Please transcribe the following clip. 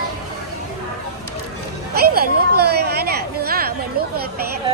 เฮ้ยเหมือนลูกเลยไหมเนี่ยเนื้อเหมือนลูกเลยเป๊ะ